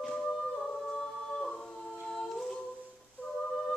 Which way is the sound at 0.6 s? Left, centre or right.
Centre.